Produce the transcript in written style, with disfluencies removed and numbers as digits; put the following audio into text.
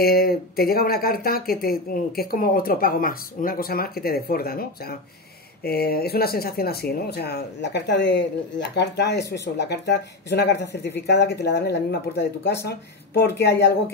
Te llega una carta que es como otro pago más, una cosa más que te desborda, ¿no? O sea, es una sensación así, ¿no? O sea, la carta es eso, la carta es una carta certificada que te la dan en la misma puerta de tu casa porque hay algo.